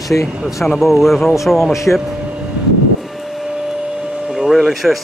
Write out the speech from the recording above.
See that Sennebogen is also on a ship. The railing system.